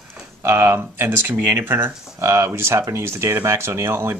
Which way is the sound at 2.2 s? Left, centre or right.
Right.